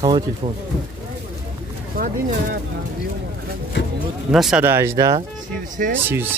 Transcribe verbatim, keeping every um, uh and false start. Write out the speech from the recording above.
Рақамҳои телефон нӯҳсаду ҳаждаҳ сию се.